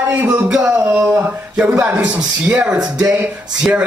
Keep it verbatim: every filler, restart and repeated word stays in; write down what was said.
Will go. Yo, we about to do some Ciara today. Ciara.